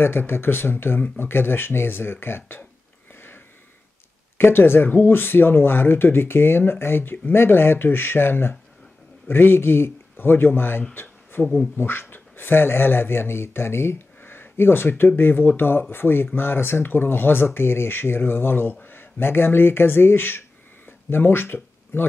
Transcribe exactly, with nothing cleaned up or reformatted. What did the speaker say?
Szeretettel köszöntöm a kedves nézőket! kétezer-húsz. január ötödikén egy meglehetősen régi hagyományt fogunk most feleleveníteni. Igaz, hogy több év óta folyik már a Szent Korona hazatéréséről való megemlékezés, de most nagy